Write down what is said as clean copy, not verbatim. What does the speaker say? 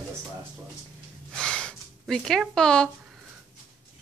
This last one. Be careful.